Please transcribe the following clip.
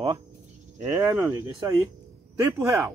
Ó. É, meu amigo, é isso aí. Tempo real.